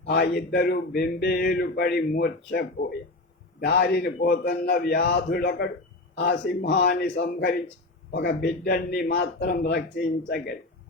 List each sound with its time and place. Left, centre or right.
0.0 s a man's voice: left